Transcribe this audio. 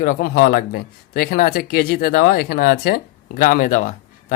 রকম হওয়া লাগবে। তো এখানে আছে কেজিতে দেওয়া, এখানে আছে গ্রামে দেওয়া।